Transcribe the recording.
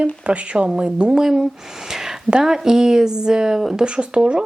Про що ми думаємо. Да? І до 6